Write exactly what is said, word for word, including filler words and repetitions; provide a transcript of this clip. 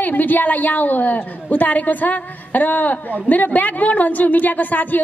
मिडियालाई यहाँ उतारेको छ र मेरो ब्याकबोन भन्छु मिडियाको साथी।